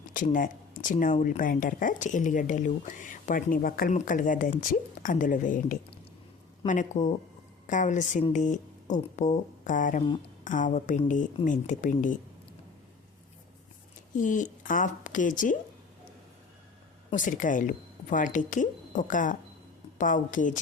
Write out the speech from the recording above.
చిన్న చిన్న ఉల్లిపాయ అంటారు కదా, ఎల్లిగడ్డలు, వాటిని వక్కలు ముక్కలుగా దంచి అందులో వేయండి. మనకు కావలసింది ఉప్పు, కారం, ఆవపిండి, మెంతిపిండి. ఈ హాఫ్ కేజీ ఉసిరికాయలు, వాటికి ఒక పావు కేజీ.